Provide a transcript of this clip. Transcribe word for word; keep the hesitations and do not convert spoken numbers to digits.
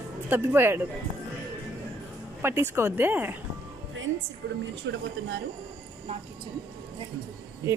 తప్పిపోయాడు, పట్టించుకోవద్దే. Friends, ఇప్పుడు మీరు చూడబోతున్నారు నా కిచెన్.